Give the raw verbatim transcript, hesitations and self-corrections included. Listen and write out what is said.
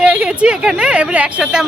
হয়ে গেছি এখানে, এবারে একসাথে।